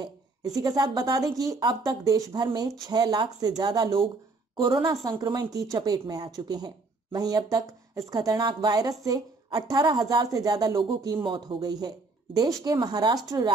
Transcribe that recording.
इसी के साथ बता दें कि अब तक देश भर में 6 लाख से ज्यादा लोग कोरोना संक्रमण की चपेट में आ चुके हैं। वहीं अब तक इस खतरनाक वायरस से 18,000 से ज्यादा लोगों की मौत हो गई है। देश के महाराष्ट्र।